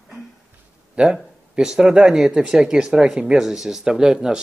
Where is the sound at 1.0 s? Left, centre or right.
Centre.